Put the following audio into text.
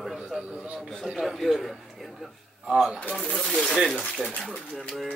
ཨ་ལ། རེད་ལ་དེ་ལ།